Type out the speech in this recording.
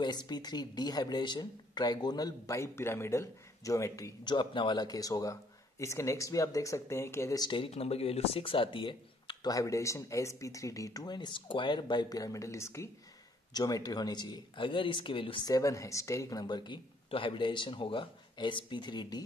sp3d hybridization, trigonal bipyramidal geometry, जो अपना वाला केस होगा। इसके नेक्स्ट भी आप देख सकते हैं कि अगर स्टेरिक नंबर की वैल्यू 6 आती है तो hybridization sp3d2 and square bipyramidal इसकी ज्योमेट्री होनी चाहिए। अगर इसकी वैल्यू 7 है स्टेरिक नंबर की तो हाइब्रिडाइजेशन होगा sp3d।